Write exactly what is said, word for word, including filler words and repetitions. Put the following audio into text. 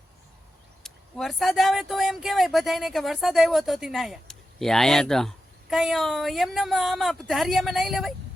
વરસાદ આવે તો એમ કહેવાય બધાને કે વરસાદ આવ્યો તો નાયા. એ અહીંયા તો કઈ એમને આમાં ધારિયામાં નહીં લેવાય.